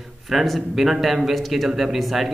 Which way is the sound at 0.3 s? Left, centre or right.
Centre.